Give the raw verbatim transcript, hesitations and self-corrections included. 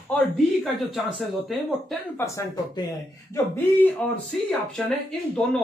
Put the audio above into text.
और डी का जो चांसेस होते हैं वो टेन परसेंट होते हैं। जो बी और सी ऑप्शन है, इन दोनों।